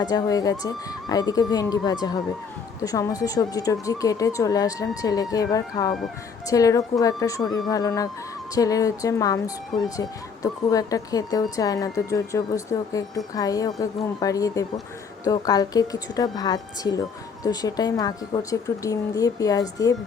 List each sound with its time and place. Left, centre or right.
0.0 s a woman's voice: centre